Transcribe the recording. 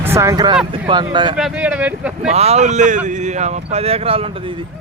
సంక్రాంతి పండగ మామూలు లేదు. ఇది 10 ఎకరాలు ఉంటుంది ఇది.